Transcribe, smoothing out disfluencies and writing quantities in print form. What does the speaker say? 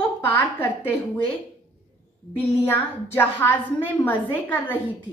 को पार करते हुए बिल्लियां जहाज में मजे कर रही थी।